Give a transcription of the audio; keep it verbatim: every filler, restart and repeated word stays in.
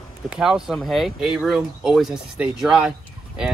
The cows some hay. Hay room always has to stay dry. And